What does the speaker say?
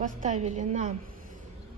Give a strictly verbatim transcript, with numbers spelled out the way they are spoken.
Поставили на